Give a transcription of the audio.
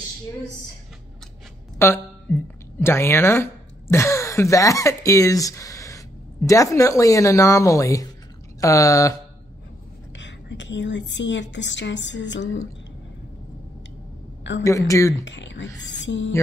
Issues. Diana, that is definitely an anomaly. Okay, let's see if the stress is over. Dude. Okay, let's see.